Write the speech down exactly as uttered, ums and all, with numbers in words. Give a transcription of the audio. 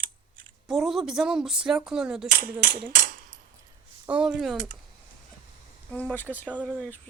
Borolo bir zaman bu silah kullanıyordu. Şöyle göstereyim. Ama bilmiyorum. Onun başka silahlara da geçmiş.